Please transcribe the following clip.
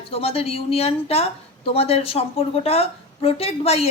তোমাদের ইউনিয়নটা, তোমাদের সম্পর্কটা প্রোটেক্ট বাই।